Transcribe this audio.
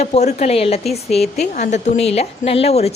பொருட்களை எல்லாத்தையும் சேர்த்து அந்த துணியில் நல்ல ஒரு